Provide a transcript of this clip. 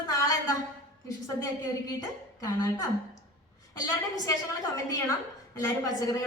നാളെ എന്താ വിഷു സദ്യയൊക്കെ ഒരുക്കിയിട്ട് കാണാം കേട്ടോ. എല്ലാവരുടെയും വിശേഷങ്ങൾ കമന്റ് ചെയ്യണം. എല്ലാവരും പച്ചക്കറികൾ.